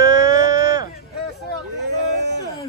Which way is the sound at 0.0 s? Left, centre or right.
Centre.